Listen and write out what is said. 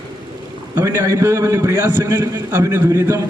അവന്റെ ഐബ്, അവന്റെ പ്രയാസങ്ങൾ, അവന്റെ ദുരിതം.